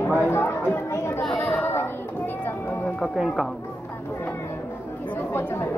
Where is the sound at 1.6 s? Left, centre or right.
Left.